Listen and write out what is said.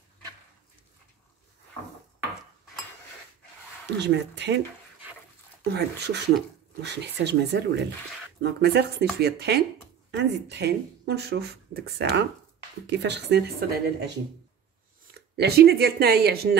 نجمع الطحين وعاد نشوف شنو واش نحتاج مازال ولا لا. Donc مازال خصني شوية الطحين، غنزيد الطحين ونشوف ديك الساعة كيفاش خصني نحصل على العجين. العجينة ديالتنا هي عجنه.